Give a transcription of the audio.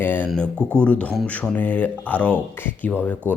কুকুর ধ্বংসনের আরক কীভাবে।